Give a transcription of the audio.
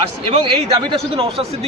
এবং এই দাবিটা শুধু নওশাদ সিদ্দিকী।